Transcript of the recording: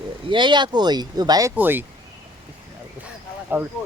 ইয়া কই, ও ভাই কই?